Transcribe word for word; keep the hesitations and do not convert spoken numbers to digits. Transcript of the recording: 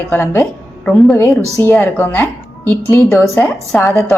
குழம்பு ரொம்பவே ருசியாக இருக்குங்க. இட்லி, தோசை, சாதத்தோட.